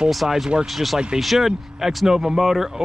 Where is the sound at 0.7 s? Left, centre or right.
Centre.